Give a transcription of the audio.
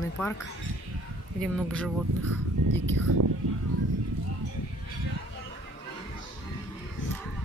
Парк, где много животных диких.